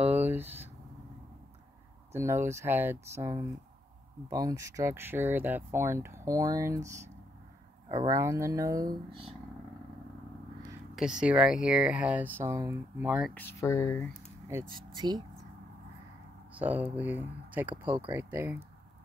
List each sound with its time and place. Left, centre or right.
0.0 s a sound: centre
2.1 s speech: centre
11.0 s speech: centre
13.3 s speech: centre
14.5 s speech: centre
16.5 s speech: centre